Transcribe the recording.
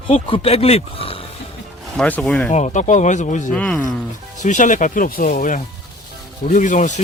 Pork back rib. 맛있어 보이네. 어, 딱 봐도 맛있어 보이지? Swiss Chalet 갈 필요 없어. 그냥 우리 여기서 오늘.